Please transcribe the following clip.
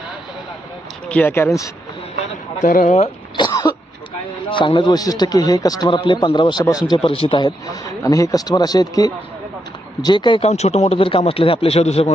KIA Carens. तर सांगण्याचं वैशिष्ट्य की हे कस्टमर आपले 15 वर्षापासूनचे परिचित आहेत आणि हे कस्टमर असे आहेत की जे काही काम छोटं मोठं जरी काम असलं, ते आपल्याशिवाय दुसरं.